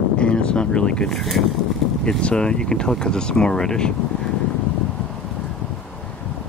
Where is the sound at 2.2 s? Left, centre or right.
Centre.